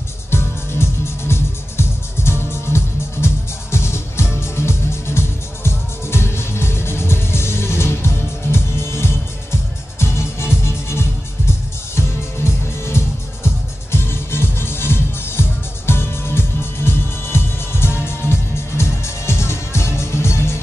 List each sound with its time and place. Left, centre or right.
0.3 s music: left